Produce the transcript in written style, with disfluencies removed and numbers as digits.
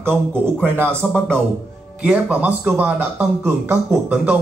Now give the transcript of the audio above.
Công của Ukraine sắp bắt đầu. Kiev và Moscow đã tăng cường các cuộc tấn công.